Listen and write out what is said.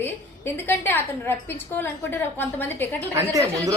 ఎందుకంటే అతను రప్పించుకోవాలనుకుంటే కొంతమంది టికెట్లు అంతే, ముందు.